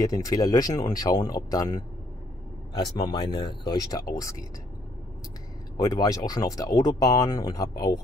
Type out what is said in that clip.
Hier den Fehler löschen und schauen, ob dann erstmal meine Leuchte ausgeht. Heute war ich auch schon auf der Autobahn und habe auch